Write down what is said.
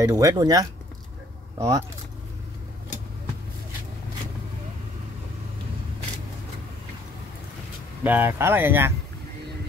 Đầy đủ hết luôn nhá. Đó. Đề khá là nhẹ nhàng.